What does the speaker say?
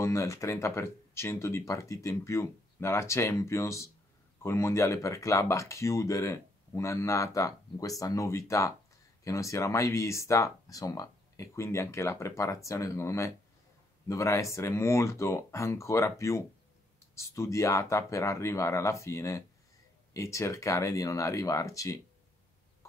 Con il 30% di partite in più dalla Champions, col Mondiale per Club a chiudere un'annata in questa novità che non si era mai vista, insomma, e quindi anche la preparazione secondo me dovrà essere molto ancora più studiata per arrivare alla fine e cercare di non arrivarci.